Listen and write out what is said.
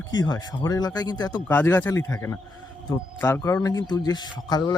কি হয়, শহরের এলাকায় কিন্তু এত গাছগাছালি থাকে না, তো তার কারণে কিন্তু যে সকালবেলা।